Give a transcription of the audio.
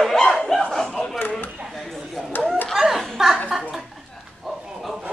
I'll play with it.